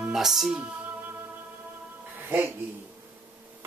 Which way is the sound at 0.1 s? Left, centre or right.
Centre.